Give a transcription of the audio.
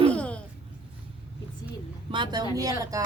กินซีนนะ มาแต่โรงเรียนแล้วก็